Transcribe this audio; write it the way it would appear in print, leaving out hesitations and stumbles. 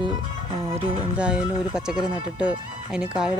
ഒരു എന്തായാലും ഒരു പച്ചക്കറി നട്ടിട്ട് അതിന് കായ.